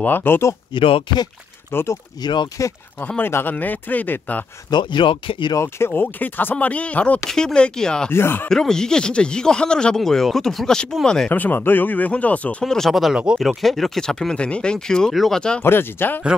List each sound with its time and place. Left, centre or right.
0.0 s speech: left
0.7 s speech: left
1.7 s speech: left
2.6 s speech: left
3.2 s speech: left
4.6 s speech: left
5.9 s speech: left
8.1 s speech: left
8.5 s speech: centre
11.2 s speech: left
12.6 s speech: centre
15.6 s speech: left